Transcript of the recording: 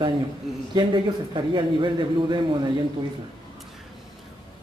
Año. ¿Quién de ellos estaría al nivel de Blue Demon allá en tu isla?